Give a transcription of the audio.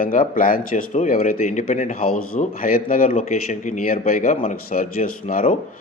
విధంగా ప్లాన్ చేస్తూ ఎవరైతే ఇండిపెండెంట్ హౌస్ హయత్ నగర్ లొకేషన్కి నియర్ బైగా మనకు సర్చ్ చేస్తున్నారో.